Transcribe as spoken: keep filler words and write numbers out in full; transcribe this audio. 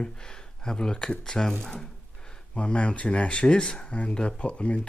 Have a look at um, my mountain ashes and uh, pot them into.